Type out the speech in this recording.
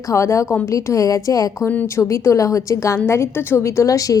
খাওয়া দাওয়া কমপ্লিট হয়ে গেছে, এখন ছবি তোলা হচ্ছে। গান্ধারীর তো ছবি তোলা শেষ।